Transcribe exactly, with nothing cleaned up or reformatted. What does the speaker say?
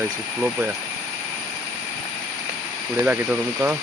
Flow पळया. फुडें दाखयता तुमकां.